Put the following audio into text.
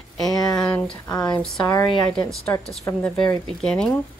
And I'm sorry I didn't start this from the very beginning.